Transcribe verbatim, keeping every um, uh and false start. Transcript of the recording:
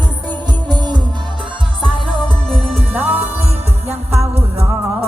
สีลี สายลมดีน้องนี่ยังเฝ้ารอ